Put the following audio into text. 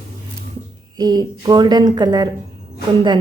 ಈ golden colour kundan.